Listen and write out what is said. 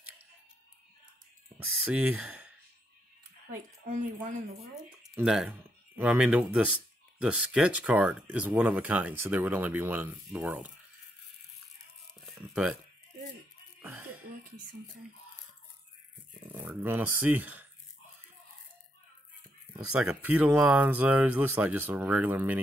Let's see. Like, only one in the world? No. Well, I mean, the sketch card is one of a kind, so there would only be one in the world. But you get lucky sometime. We're gonna see. Looks like a Pete Alonso. It looks like just a regular mini.